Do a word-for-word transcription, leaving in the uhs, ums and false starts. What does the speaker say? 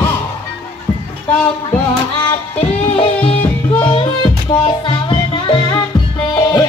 Tombo atiku limo sawernane.